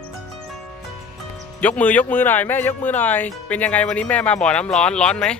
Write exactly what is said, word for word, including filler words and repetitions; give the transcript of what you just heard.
ยกมือยกมือหน่อยแม่ยกมือหน่อย เป็นยังไงวันนี้แม่มาบ่อน้ำร้อนร้อนไหม